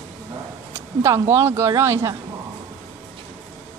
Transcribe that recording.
你挡光了，哥，让一下。